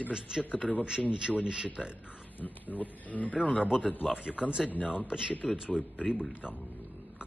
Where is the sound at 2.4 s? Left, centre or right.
Left.